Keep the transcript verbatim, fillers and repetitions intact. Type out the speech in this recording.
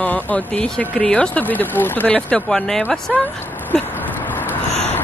Ότι είχε κρύο στο βίντεο που, το τελευταίο που ανέβασα.